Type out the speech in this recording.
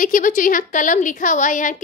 देखिए बच्चों, यहाँ कलम लिखा हुआ है, यहाँ।